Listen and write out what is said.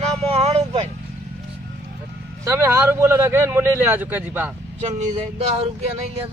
મોહણ ઉપર. તમે હારું બોલો તો કે મને નહીં લેવા કજી પા. ચમની જાય 10 રૂપિયા નહીં લે.